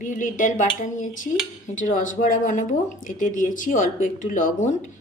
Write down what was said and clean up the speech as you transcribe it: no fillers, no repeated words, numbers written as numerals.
বিউলির ডাল বাটা নিয়েছি, এটা রসবড়া বানাবো। এতে দিয়েছি অল্প একটু লবণ,